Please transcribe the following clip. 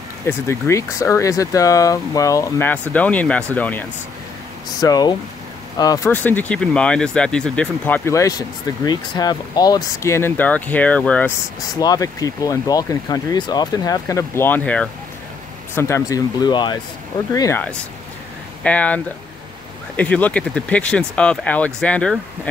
Is it the Greeks or is it the, well, Macedonian Macedonians? So, first thing to keep in mind is that these are different populations. The Greeks have olive skin and dark hair, whereas Slavic people in Balkan countries often have kind of blonde hair, sometimes even blue eyes or green eyes. And if you look at the depictions of Alexander